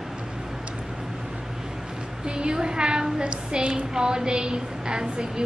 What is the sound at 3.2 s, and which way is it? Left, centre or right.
Child singing, right.